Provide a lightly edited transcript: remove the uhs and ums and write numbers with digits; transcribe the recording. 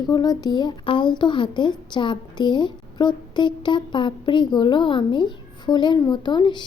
এগুলো দিয়ে আলতো হাতে চাপ দিয়ে প্রত্যেকটা পাপড়িগুলো আমি ফুলের মতন।